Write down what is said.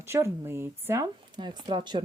Чорниця, екстракт.